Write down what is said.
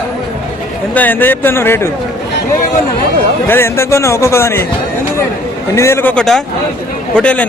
ఎంత చెప్తున్నావు రేటు? కదా ఎంత కొన్నావు ఒక్కొక్క దాని? 8,000కు ఒక్కటా? పొట్టేలేనా?